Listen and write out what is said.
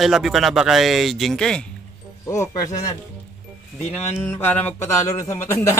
I love you ka na ba kay Jinky? Oo, personal. Di naman para magpatalo rin sa matanda.